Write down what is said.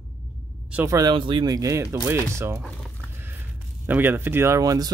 So far, that one's leading the game the way. So then we got the $50 one. This